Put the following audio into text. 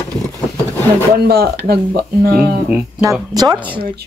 Nagkuan ba nag na Nag-church? Church.